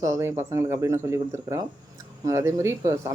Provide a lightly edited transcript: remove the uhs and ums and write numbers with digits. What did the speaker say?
So அதை என் பசங்களுக்கு அப்படின்னு நான் சொல்லி கொடுத்துருக்குறேன். அதேமாதிரி இப்போ.